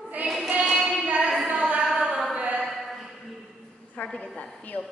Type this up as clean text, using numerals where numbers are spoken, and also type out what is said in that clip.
Same thing, you got to spell out a little bit. It's hard to get that feel.